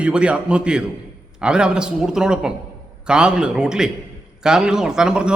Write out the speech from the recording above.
യുവതി ആത്മഹത്യ ചെയ്തു. അവരവരുടെ സുഹൃത്തിനോടൊപ്പം കാറിൽ, റോട്ടിലെ കാറിലിരുന്ന് വർത്താനം പറഞ്ഞ.